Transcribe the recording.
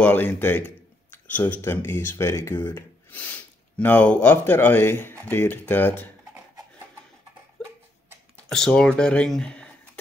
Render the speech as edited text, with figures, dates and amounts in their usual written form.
Dual intake system is very good. Now after I did that soldering.